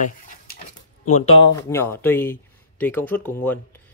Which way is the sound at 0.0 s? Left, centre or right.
Left.